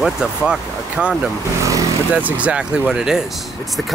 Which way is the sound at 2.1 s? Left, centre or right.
Right.